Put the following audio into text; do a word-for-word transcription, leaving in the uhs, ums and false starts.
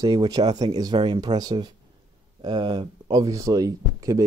Which I think is very impressive. Uh, obviously, Khabib.